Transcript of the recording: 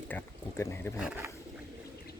กัด Google ให้ด้วยพี่น้อง